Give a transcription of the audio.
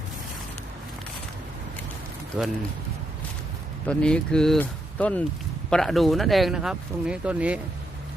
ส่วน ต้นนี้คือต้นประดู่นั่นเองนะครับ ตรงนี้ต้นนี้